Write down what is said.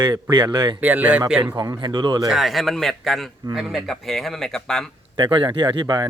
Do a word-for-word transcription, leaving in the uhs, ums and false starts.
เปลี่ยนเลย เปลี่ยนเลย มา เปลี่ยน เป็นของ Enduro เลย ใช่ให้มัน match กัน อืม ให้มัน match กับแผงให้มัน match กับปั๊ม แต่ก็อย่างที่อธิบาย